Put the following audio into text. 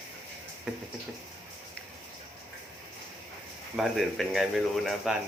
บ้านอื่นเป็นไงไม่รู้นะบ้าน